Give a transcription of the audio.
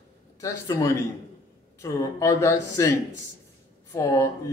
Testimony to other saints for